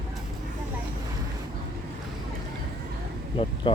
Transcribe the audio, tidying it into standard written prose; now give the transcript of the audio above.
รถก็